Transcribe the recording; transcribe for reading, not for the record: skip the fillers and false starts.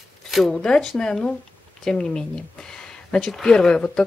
Все удачное, но тем не менее. Значит, первое, вот